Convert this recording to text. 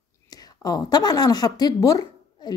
طبعا أنا حطيت بر.